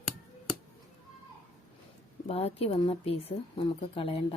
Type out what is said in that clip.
ബാക്കി വന്ന പീസ് നമുക്ക് കളയേണ്ട.